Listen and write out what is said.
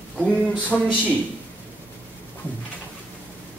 궁성시.